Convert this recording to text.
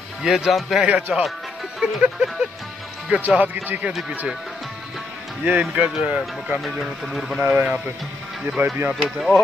ये जानते हैं या चाहत, क्योंकि चाहत की चीखें थी पीछे। ये इनका जो है मकामी जो है तंदूर बनाया हुआ है यहाँ पे। ये भाई भी यहाँ पे होते हैं।